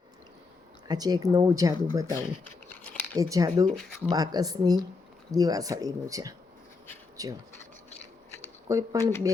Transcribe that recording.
આજે એક નવું જાદુ બતાવું. એ જાદુ બાકસની દીવાસળીનું છે. જો કોઈ પણ બે.